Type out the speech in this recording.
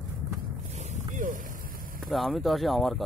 আমি তো আসি আমার কাছে।